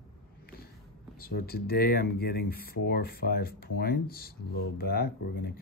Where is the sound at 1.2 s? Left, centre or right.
Left.